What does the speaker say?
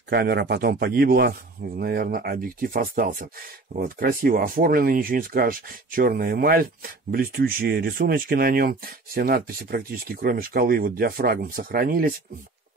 Камера потом погибла, наверное, объектив остался. Вот, красиво оформленный, ничего не скажешь. Черная эмаль, блестючие рисуночки на нем. Все надписи практически, кроме шкалы, вот диафрагм, сохранились.